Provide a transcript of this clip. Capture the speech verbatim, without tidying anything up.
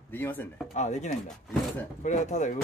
できませんね。あ、できないんだ。できません。これはただ動